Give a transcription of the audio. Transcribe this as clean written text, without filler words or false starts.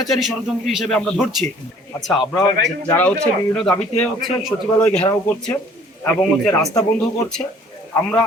ষড়যন্ত্র হিসেবে আমরা ধরছি। আচ্ছা, আমরা যারা হচ্ছে বিভিন্ন দাবিতে হচ্ছে সচিবালয় ঘেরাও করছে এবং হচ্ছে রাস্তা বন্ধ করছে, আমরা।